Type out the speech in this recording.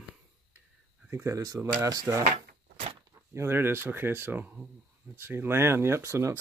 I think that is the last, yeah, there it is. Okay, so let's see, LAN, yep, so now it's